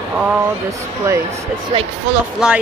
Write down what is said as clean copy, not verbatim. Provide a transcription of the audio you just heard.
All this place. It's like full of lights.